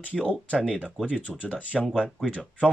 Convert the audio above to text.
在内的国际组织的相关规则。双。